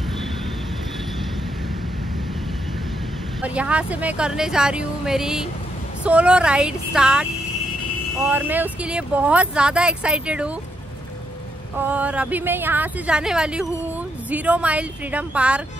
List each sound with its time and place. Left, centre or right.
3.4 s speech: centre
8.3 s speech: centre
11.8 s speech: centre